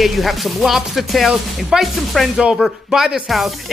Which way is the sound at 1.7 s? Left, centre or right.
Centre.